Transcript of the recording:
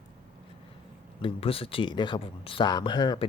1 พฤศจินะครับผม35เป็น